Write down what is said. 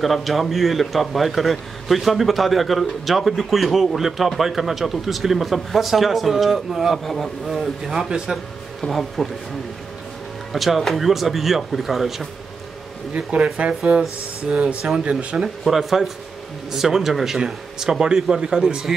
अगर आप जहाँ भी ये लैपटॉप बाय कर रहे हैं तो इतना भी बता दें, अगर जहाँ पर भी कोई हो और लैपटॉप बाय करना चाहते हो तो इसके लिए मतलब बस क्या समझ यहाँ पे सर। तब आप। अच्छा, तो व्यूअर्स अभी ये आपको दिखा रहे हैं। अच्छा, ये Core i5 7 generation है। Core i5 7 generation है। इसका बॉडी एक बार दिखा दे।